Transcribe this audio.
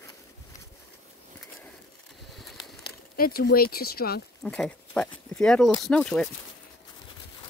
It's way too strong. Okay, but if you add a little snow to it.